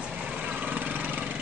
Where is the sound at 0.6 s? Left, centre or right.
Right.